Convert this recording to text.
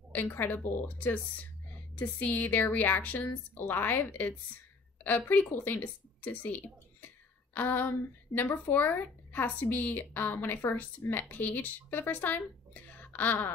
Incredible just to see their reactions live. It's a pretty cool thing to see. Number 4 has to be when I first met Paige for the first time.